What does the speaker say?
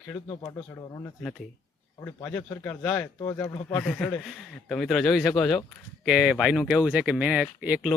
ખેડૂતનો પાટો ચડવાનો નથી. નથી. આપણી ભાજપ સરકાર જાય તો જ આપણો પાટો ચડે. તો મિત્રો, જોઈ શકો છો કે ભાઈનું કેવું છે કે મેં એકલો.